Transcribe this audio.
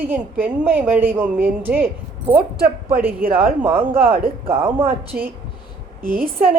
பெண்மை வடிவம் என்றே போற்றப்படுகிறாள் மாங்காடு காமாட்சி. ஈசனை.